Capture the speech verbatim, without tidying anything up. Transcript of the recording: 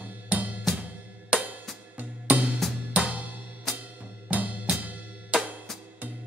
(no speech)